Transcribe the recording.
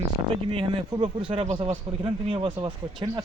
সাথে যিনি এখানে পূর্বপুরুষেরা বসবাস করেছিলেন, তিনিও বসবাস করছেন।